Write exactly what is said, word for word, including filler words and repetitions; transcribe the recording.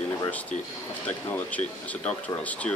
University of Technology as a doctoral student.